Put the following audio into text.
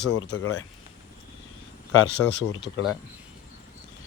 സുഹൃത്തുക്കളെ, കർഷക സുഹൃത്തുക്കളെ.